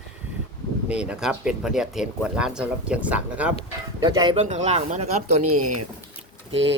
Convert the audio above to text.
นี่นะครับ เป็นพะเนียดเถนกวดล้านสำหรับเกียงศักดิ์นะครับ เดี๋ยวใจเบื้องข้างล่างมานะครับ ตัวนี้ ที่